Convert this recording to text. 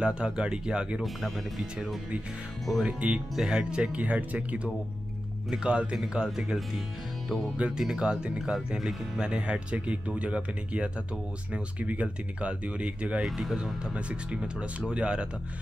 था गाड़ी के आगे रोकना, मैंने पीछे रोक दी। और एक हेड चेक की तो निकालते निकालते गलती, तो गलती निकालते निकालते हैं, लेकिन मैंने हेड चेक एक दो जगह पे नहीं किया था तो उसने उसकी भी गलती निकाल दी। और एक जगह 80 का जोन था, मैं 60 में थोड़ा स्लो जा रहा था।